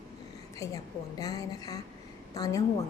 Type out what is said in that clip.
ขยับห่วงได้นะคะ ตอนนี้ห่วง